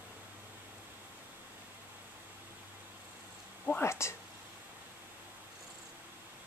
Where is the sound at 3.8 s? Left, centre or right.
Left.